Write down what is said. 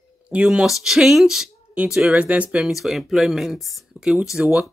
You must change into a residence permit for employment, okay, which is a work